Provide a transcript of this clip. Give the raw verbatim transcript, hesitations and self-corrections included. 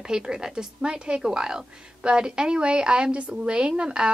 Paper. That just might take a while. But anyway, I am just laying them out.